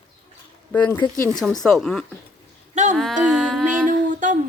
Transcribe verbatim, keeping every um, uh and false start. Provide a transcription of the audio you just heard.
เบิ่งคือกินสม ต้มอึ่งเมนูต้ม